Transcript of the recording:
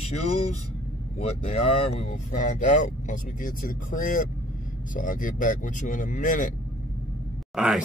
Shoes, what they are, we will find out once we get to the crib. So I'll get back with you in a minute. All right.